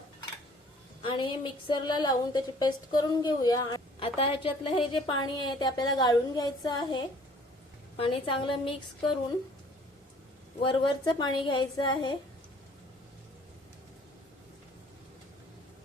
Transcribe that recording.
आणि हे मिक्सरला लावून त्याची पेस्ट करून घेऊया. आता ह्याच्यातलं हे जे पाणी आहे ते आपल्याला गाळून घ्यायचं आहे. पाणी चांगलं मिक्स करून वरवरचं पाणी घ्यायचं आहे.